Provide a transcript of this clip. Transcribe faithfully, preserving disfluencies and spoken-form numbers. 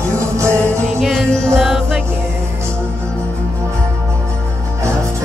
Falling in love again.